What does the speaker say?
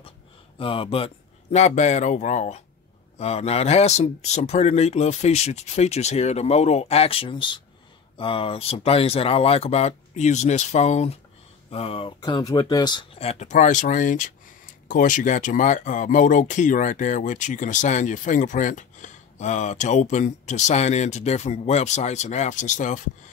But not bad overall. Now it has some pretty neat little features here. The MotoActions, some things that I like about using this phone, comes with this at the price range. Of course, you got your Moto key right there, which you can assign your fingerprint to open, to sign in to different websites and apps and stuff.